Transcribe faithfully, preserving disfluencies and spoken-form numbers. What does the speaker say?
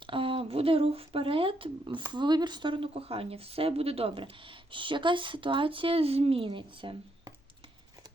Буде рух вперед, вибір в сторону кохання. Все буде добре. Що якась ситуація зміниться.